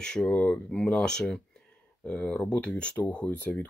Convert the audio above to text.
Що наші роботи відштовхуються від